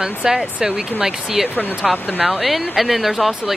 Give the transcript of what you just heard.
Sunset, so we can see it from the top of the mountain. And then there's also